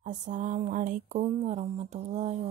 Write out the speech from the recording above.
Assalamualaikum warahmatullahi.